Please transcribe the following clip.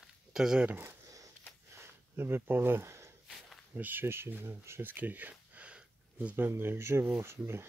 T0, żeby pole wyczyścić ze wszystkich zbędnych grzybów, żeby